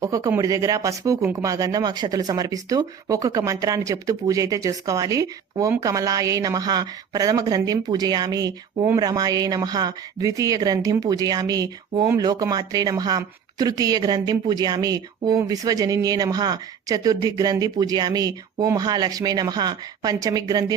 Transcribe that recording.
ఒక్కొక్క ముడి దగ్గర పసుపు, కుంకుమ, గంధం, అక్షతలు సమర్పిస్తూ ఒక్కొక్క మంత్రాన్ని చెప్తూ పూజ అయితే చేసుకోవాలి. ఓం కమలాయై నమః ప్రథమ గ్రంథిం పూజయామి. ఓం రమాయై నమః ద్వితీయ గ్రంథిం పూజయామి. ఓం లోకమాత్రే నమః తృతీయ గ్రంథిం పూజయామి. ఓం విశ్వజనిన్యే నమః చతుర్థి గ్రంథి పూజయామి. ఓం మహాలక్ష్మే నమః పంచమి గ్రంథి.